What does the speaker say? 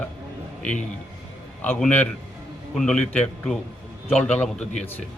এই আগুনের কুণ্ডলিতে একটু জল ঢালার মতো দিয়েছে।